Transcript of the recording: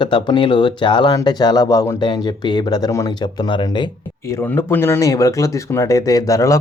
తప్పనీలు చాలా అంటే చాలా బాగుంటాయని చెప్పి బ్రదర్ మనకి చెప్తున్నారండి. ఈ రెండు పుంజులని బల్క్లో తీసుకున్నట్టయితే ధరలో